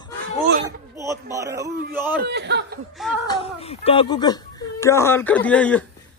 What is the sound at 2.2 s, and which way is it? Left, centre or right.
Speech, right.